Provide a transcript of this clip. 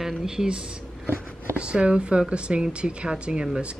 And he's so focusing to catching a mosquito.